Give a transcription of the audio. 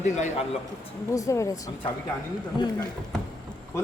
গাড়ি আনলক করছি। বুঝতে পেরেছি। আমি চাবিটা আনিনি তো, আমি গাড়ি।